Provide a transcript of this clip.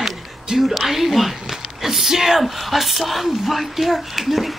Dude, I didn't see him. I saw him right there. And then he